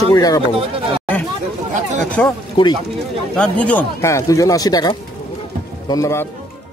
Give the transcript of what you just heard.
120 টাকা পাবো। 120। তার দুজন? হ্যাঁ, দুজন 80 টাকা। ধন্যবাদ।